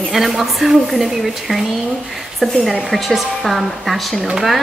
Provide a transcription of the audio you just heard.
And I'm also going to be returning something that I purchased from Fashionova.